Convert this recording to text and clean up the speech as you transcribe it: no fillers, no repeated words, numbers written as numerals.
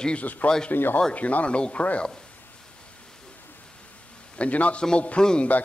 Jesus Christ in your heart, you're not an old crab. And you're not some old prune back